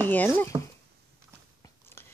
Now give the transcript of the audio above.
In.